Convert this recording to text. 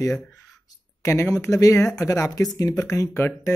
है। कहने का मतलब ये है, अगर आपकी स्किन पर कहीं कट।